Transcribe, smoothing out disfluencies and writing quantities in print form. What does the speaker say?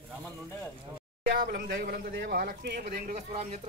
బలం దైవబలం తదేవ లక్ష్మీపదేం గృహస్వరాం యత్ర.